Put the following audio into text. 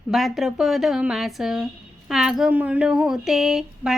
भाद्रपद मास आगमन होते.